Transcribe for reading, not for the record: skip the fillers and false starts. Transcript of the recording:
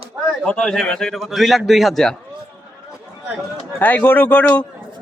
কত হয়েছে? 2,02,000। এই গরু গরু।